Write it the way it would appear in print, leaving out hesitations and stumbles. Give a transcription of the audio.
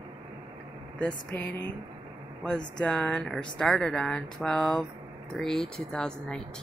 This painting was done or started on 12/3/2019.